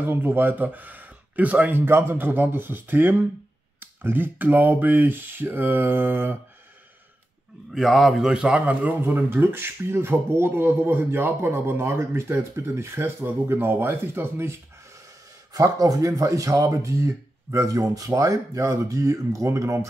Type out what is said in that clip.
Und so weiter. Ist eigentlich ein ganz interessantes System. Liegt, glaube ich, ja, wie soll ich sagen, an irgendeinem Glücksspielverbot oder sowas in Japan, aber nagelt mich da jetzt bitte nicht fest, weil so genau weiß ich das nicht. Fakt auf jeden Fall, ich habe die Version 2, ja, also die im Grunde genommen.